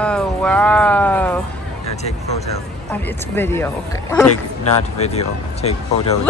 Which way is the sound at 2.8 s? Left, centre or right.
Centre.